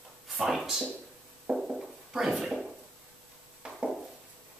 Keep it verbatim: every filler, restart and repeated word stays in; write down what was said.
Fight bravely.